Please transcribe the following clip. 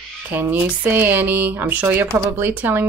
Can you see any? I'm sure you're probably telling